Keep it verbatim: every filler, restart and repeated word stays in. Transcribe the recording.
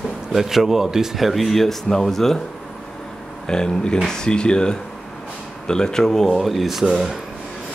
Lateral wall of this hairy-eared schnauzer, and you can see here the lateral wall is uh,